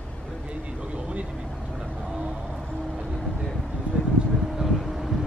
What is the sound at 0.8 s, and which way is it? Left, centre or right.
Vehicle, right.